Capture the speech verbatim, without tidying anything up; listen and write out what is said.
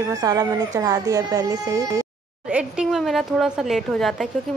मसाला मैंने चढ़ा दिया है पहले से ही। एडिटिंग में मेरा थोड़ा सा लेट हो जाता है क्योंकि।